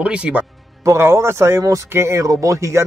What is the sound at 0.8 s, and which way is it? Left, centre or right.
Speech, right.